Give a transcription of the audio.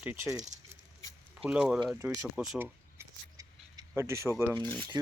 છે. ફુલાવર આ જોઈ શકો છો, 250 ગ્રામની થયું.